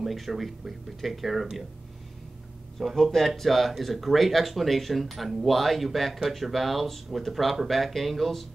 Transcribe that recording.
Make sure we take care of you. So I hope that is a great explanation on why you backcut your valves with the proper back angles.